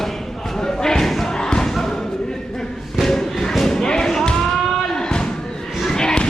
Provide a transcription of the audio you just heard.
1,000.